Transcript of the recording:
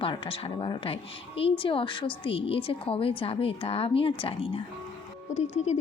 12টা 12:30টায়। এই যে অস্বস্তি, এ যে কবে যাবে তা আমি আর জানি না। ওদিক থেকে।